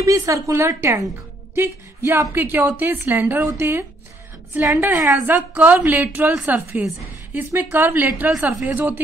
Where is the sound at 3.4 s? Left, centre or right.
Right.